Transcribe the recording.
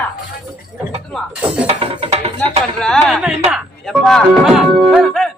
என்ன பண்ற? என்ன என்ன? எப்பா? ஆ, சரி, சரி.